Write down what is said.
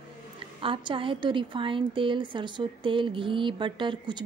आप चाहे तो रिफाइंड तेल, सरसों तेल, घी, बटर कुछ।